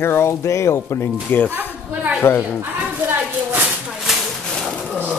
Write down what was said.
Here all day opening gifts. I have a good idea. Presents. I have a good idea what this might be.